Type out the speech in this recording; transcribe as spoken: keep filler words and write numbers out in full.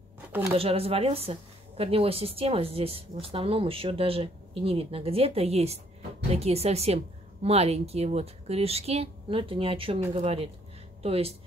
Ком даже развалился. Корневой системы здесь в основном еще даже и не видно. Где-то есть такие совсем маленькие вот корешки, но это ни о чем не говорит. То есть